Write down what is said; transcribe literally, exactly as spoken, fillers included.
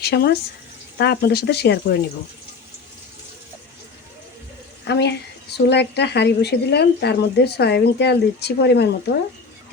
মাছ, তা আপনাদের সাথে শেয়ার করে নিব। আমি চুলা একটা হাঁড়ি বসিয়ে দিলাম, তার মধ্যে সয়াবিন তেল দিচ্ছি পরিমাণ মতো।